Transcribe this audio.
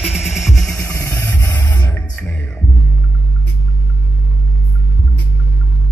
Land snail.